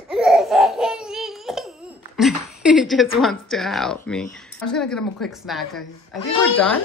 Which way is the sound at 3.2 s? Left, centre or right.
Centre.